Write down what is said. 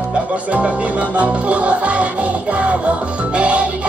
La borsetta di mamma. Tu vuoi fare l'americano, americano.